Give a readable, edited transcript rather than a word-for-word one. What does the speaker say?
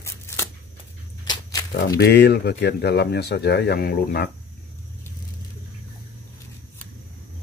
Kita ambil bagian dalamnya saja yang lunak.